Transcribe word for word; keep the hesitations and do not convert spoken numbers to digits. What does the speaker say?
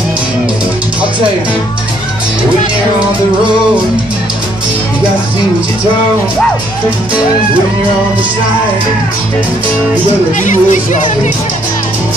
I'll tell you, when you're on the road, you got to do what you're told. When you're on the side, you better do what's right.